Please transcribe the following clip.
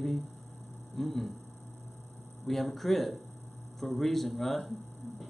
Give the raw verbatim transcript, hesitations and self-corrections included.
Mm-mm. We have a crib for a reason, right?